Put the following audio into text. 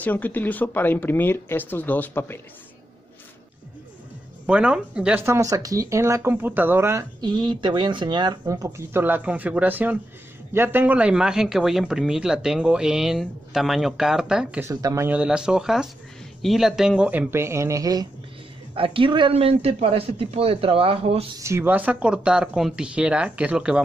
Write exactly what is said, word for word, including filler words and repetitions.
Que utilizo para imprimir estos dos papeles. Bueno, ya estamos aquí en la computadora y te voy a enseñar un poquito la configuración. Ya tengo la imagen que voy a imprimir, la tengo en tamaño carta, que es el tamaño de las hojas, y la tengo en P N G. Aquí realmente para este tipo de trabajos, si vas a cortar con tijera, que es lo que vamos